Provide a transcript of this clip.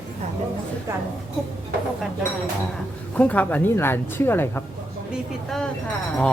ค่ะเป็นเม็กซิกันคลุกเข้ากันได้ค่ะ คุณครับอันนี้ร้านชื่ออะไรครับ บีฟิเตอร์ค่ะ อ๋อ.